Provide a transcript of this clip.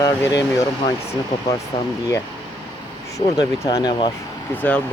Karar veremiyorum hangisini koparsam diye. Şurada bir tane var. Güzel.